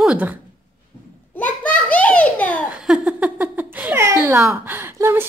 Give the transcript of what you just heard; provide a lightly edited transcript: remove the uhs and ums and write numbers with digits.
Poudre. La farine. لا لا، ماشي.